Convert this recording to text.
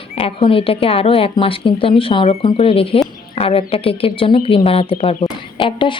এখন এটাকে আরও এক মাস কিন্তু আমি সংরক্ষণ করে রেখে আরও একটা কেকের জন্য ক্রিম বানাতে পারবো। একটা।